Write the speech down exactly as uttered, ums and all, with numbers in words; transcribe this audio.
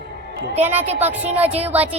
તેનાથી પક્ષીનો જીવ બચી.